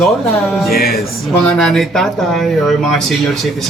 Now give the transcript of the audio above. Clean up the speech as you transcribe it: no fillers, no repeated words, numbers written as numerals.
Lola, mga nanay tatay, or mga senior citizen.